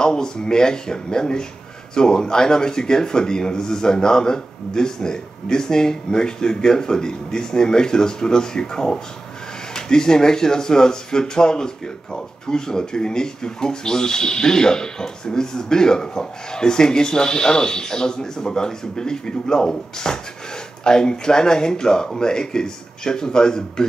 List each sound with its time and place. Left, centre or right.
0.0 s speech: centre